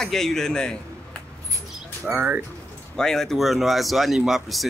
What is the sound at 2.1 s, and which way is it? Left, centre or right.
Speech, right.